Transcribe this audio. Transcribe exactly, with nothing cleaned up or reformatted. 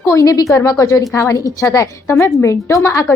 કોઈને બી ઘરમાં કચોરી ખાવાની ઈચ્છા થાય, તમે મિનિટોમાં આ.